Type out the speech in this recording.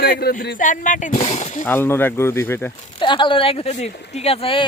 Saint Martin. Alnur agro দ্বীপ এটা। আলোর এগ্রো দ্বীপ, ঠিক আছে।